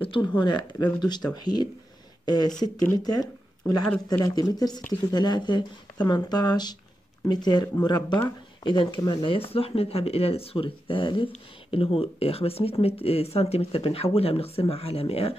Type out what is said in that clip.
الطول هنا ما بدوش توحيد، 6 متر، والعرض 3 متر، 6 في 3 18 متر مربع. إذا كمان لا يصلح. نذهب إلى السور الثالث اللي هو 500 سنتيمتر، بنحولها بنقسمها على 100.